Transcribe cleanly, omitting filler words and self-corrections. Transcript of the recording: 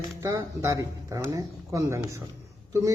একটা দাড়ি, তার মানে কনজাংশন। তুমি।